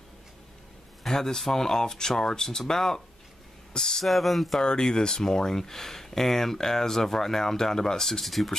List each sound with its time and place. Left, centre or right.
1.0 s speech: centre
4.0 s speech: centre
4.6 s speech: centre